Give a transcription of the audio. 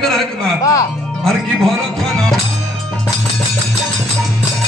रहे के बा। और की भरत ना।